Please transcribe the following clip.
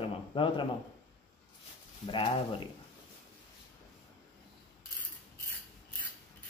Mão, dá outra mão. Bravo, Lima.